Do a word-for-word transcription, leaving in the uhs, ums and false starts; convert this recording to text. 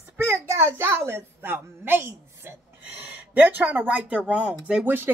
Spirit guys, y'all is amazing. They're trying to right their wrongs. They wish they